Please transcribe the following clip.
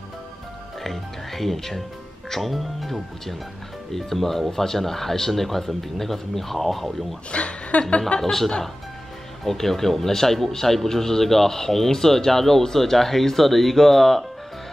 哎，你看黑眼圈，装就不见了。哎，怎么我发现了还是那块粉饼，那块粉饼好好用啊，怎么哪都是它？OK，我们来下一步，下一步就是这个红色加肉色加黑色的一个。